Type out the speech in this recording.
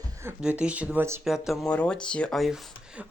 У 2025 році.